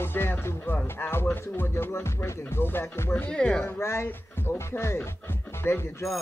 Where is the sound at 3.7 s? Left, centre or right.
Left.